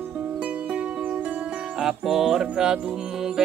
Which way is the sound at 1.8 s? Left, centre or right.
Centre.